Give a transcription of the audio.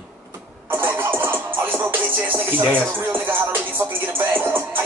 All these broke bitch ass niggas trying to tell a real nigga how to really fucking get it back.